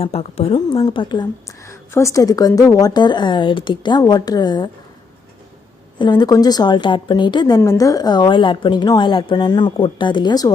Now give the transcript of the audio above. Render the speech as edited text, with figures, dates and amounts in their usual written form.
பார்க்க போகிறோம். வாங்க பார்க்கலாம். ஃபர்ஸ்ட் அதுக்கு வந்து வாட்டர் எடுத்துக்கிட்டேன். வாட்டர் இதில் வந்து கொஞ்சம் சால்ட் ஆட் பண்ணிவிட்டு தென் வந்து ஆயில் ஆட் பண்ணிக்கணும். ஆயில் ஆட் பண்ணோன்னா நமக்கு ஒட்டாது இல்லையா? ஸோ.